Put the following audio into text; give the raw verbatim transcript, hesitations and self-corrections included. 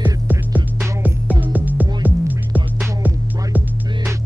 At your dome, point me a tone right there.